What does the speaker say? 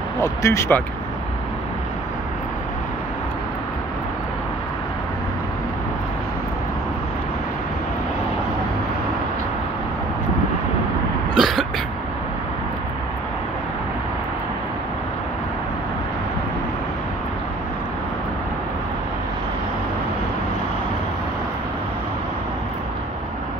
What a douchebag.